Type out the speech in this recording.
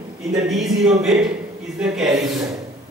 In the D0 bit is the carry flag.